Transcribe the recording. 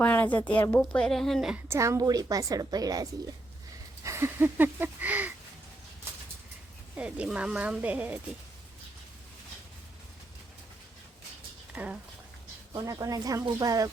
ભાણેજ અત્યારે બપોરે હે ને જાંબુડી પાછળ પડ્યા છીએ. હજી મામા આંબે હે હજી. હા, કોને કોને જાંબુ ભાવે?